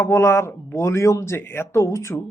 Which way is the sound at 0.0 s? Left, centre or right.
Left.